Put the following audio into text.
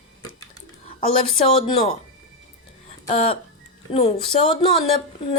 Але все одно. Ну, все одно не.